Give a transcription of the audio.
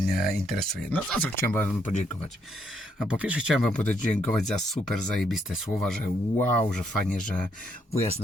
Interesuje. No za co chciałem wam podziękować? A po pierwsze chciałem wam podziękować za super zajebiste słowa, że wow, że fajnie, że wujas.